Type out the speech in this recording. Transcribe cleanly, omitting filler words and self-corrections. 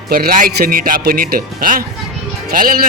पण राहायचं नीट आपण नीट. हा, चालेल ना?